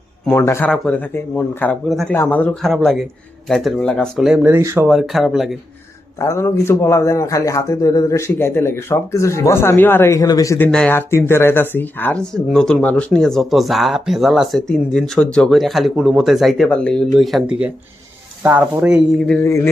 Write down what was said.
মনটা খারাপ করে থাকে। মন খারাপ করে থাকলে আমাদেরও খারাপ লাগে। রাতের বেলা কাজ করলে এমনিতেই সবার খারাপ লাগে, তার জন্য কিছু বলা যায় না, খালি হাতে ধরে ধরে শিখাইতে লাগে সবকিছু। বস আমিও আর এখানে বেশি দিন নাই, আর 3টে রাত আছি। আর নতুন মানুষ নিয়ে যত যা ভেজাল আছে 3 দিন সহ্য করে খালি কোনো মতে যাইতে পারলে হইলো এখান থেকে। তারপরে এই।